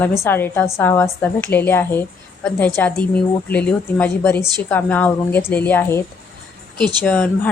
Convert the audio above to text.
मी 6:30 वाजता भेटलेले आहे, पण त्याच्या आधी मी उठलेली होती. माझी बरीचशी कामे आवरून घेतलेली आहेत. किचन.